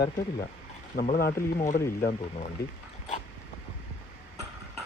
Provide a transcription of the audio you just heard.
തരക്കേടില്ല. നമ്മുടെ നാട്ടിൽ ഈ മോഡൽ ഇല്ലാന്ന് തോന്നുന്നു വണ്ടി.